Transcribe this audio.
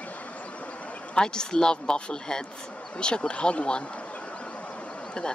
I just love buffleheads. I wish I could hug one. Look at that.